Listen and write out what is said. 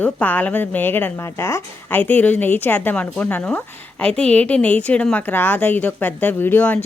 పాల మీద మేగడనమాట. అయితే ఈరోజు నెయ్యి చేద్దాం అనుకుంటున్నాను. అయితే ఏంటి నెయ్యి చేయడం మాకు రాదా, ఇది ఒక పెద్ద వీడియో అని.